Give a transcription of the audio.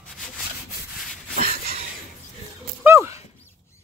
Okay. Whew.